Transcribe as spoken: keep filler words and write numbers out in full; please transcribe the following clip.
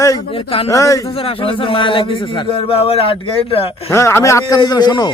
এই। এর কান্না দেখতেছে স্যার, আসলে স্যার মায়া লাগতেছে স্যার। কি করবো, আবার আটকাই না। হ্যাঁ, আমি আটকাচ্ছি না, শোনো।